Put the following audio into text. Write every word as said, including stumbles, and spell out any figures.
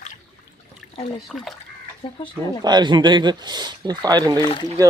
Fire. Fire.